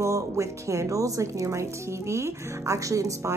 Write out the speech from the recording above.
With candles like near my TV actually inspired.